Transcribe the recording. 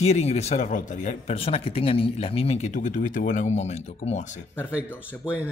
Quiere ingresar a Rotary, hay personas que tengan la misma inquietud que tuviste vos en algún momento, ¿cómo hace? Perfecto, se pueden